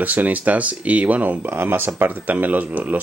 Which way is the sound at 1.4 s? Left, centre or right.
Right.